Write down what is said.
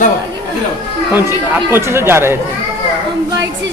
आप कौन से जा रहे थे? हम बाइक से।